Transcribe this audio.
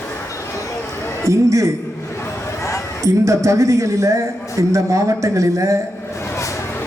இங்கு இந்த பகுதிகளில், இந்த மாவட்டங்களில்.